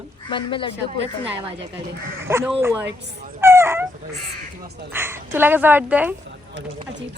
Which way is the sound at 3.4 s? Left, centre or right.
Centre.